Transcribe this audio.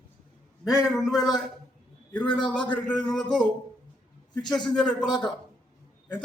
మే 2024 దాకా రిటైర్ అయిన వాళ్ళకు ఫిక్సేషన్ చేయాలి ఇప్పటిదాకా. ఎంత?